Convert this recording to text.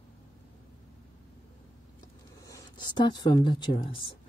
Start from lecturers.